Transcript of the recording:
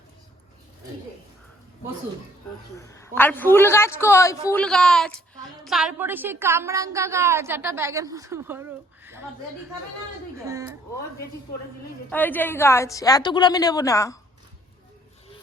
আর ফুল গাছ কই? ফুল গাছ, তারপরে সেই কামরাঙ্গা গাছ, একটা ব্যাগের মতো বড়। এই যে এই গাছ, এতগুলো আমি নেবো না।